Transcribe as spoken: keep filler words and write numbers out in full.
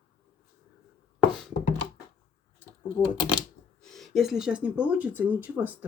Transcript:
Вот. Если сейчас не получится, ничего страшного.